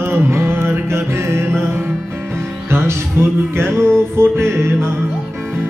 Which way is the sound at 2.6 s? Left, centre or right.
Right.